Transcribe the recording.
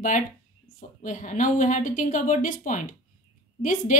But now we have to think about this point. This